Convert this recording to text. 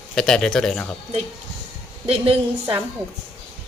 ไปแต่ได้เท่าไหร่นะครับ ได้ 136